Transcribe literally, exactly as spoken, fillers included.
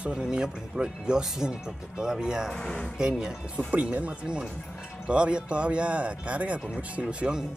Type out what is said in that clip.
En el mío, por ejemplo, yo siento que todavía eh, Kenia, que es su primer matrimonio, todavía, todavía carga con muchas ilusiones.